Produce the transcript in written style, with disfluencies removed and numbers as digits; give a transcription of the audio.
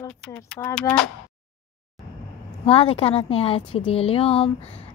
تصير صعبة. وهذه كانت نهاية فيديو اليوم.